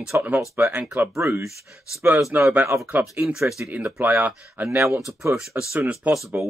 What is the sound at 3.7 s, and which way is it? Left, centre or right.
Speech, right.